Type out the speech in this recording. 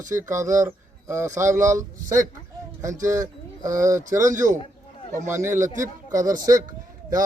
कादर साहेबलाल शेख यांचे चिरंजीव माननीय लतीफ कादर शेख या.